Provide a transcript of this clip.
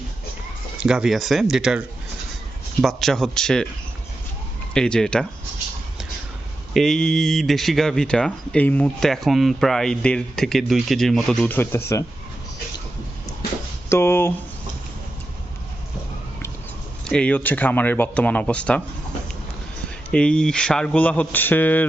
গাভী আছে, যেটার বাচ্চা হচ্ছে এই যে এটা। এই দেশি গাভীটা এই মুহূর্তে এখন প্রায় 1.5 থেকে 2 কেজির মতো দুধ হইতেছে। তো এই হচ্ছে খামারের বর্তমান অবস্থা। এই ষাঁড়গুলা হচ্ছে।